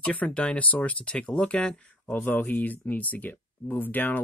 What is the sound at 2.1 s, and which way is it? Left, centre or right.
Speech, left.